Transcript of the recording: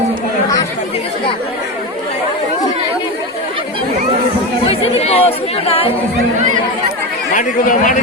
মাটি কোথাও মাটি।